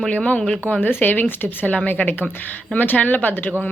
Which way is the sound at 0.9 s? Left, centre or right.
Left.